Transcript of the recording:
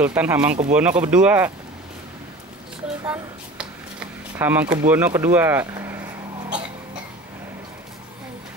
Sultan Hamengkubuwono kedua. Sultan Hamengkubuwono kedua.